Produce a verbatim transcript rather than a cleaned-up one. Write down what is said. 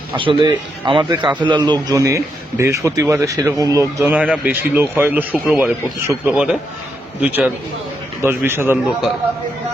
আসলে আমাদের কাফেলার লোকজনই বৃহস্পতিবারে সেরকম লোকজন হয় না, বেশি লোক হয় হলো শুক্রবারে। প্রতি শুক্রবারে দুই চার দশ বিশ হাজার লোক হয়।